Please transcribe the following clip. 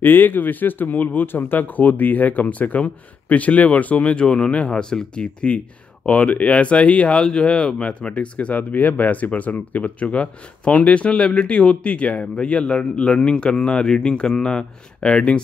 एक विशिष्ट मूलभूत क्षमता खो दी है कम से कम पिछले वर्षों में जो उन्होंने हासिल की थी। और ऐसा ही हाल जो है मैथमेटिक्स के साथ भी है, 82% के बच्चों का। फाउंडेशनल एबिलिटी होती क्या है भैया? लर्निंग करना, रीडिंग करना, एडिंग।